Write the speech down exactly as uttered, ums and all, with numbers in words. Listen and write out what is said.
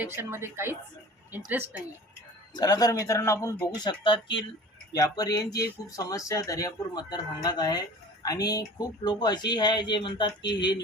इलेक्शनमध्ये काहीच इंटरेस्ट नाही आहे. चला तर मित्रांनो, आपण बघू शकतात की व्यापाऱ्यांची खूप समस्या दर्यापूर मतदारसंघात आहे आणि खूप लोक अशी आहे जे म्हणतात की हे.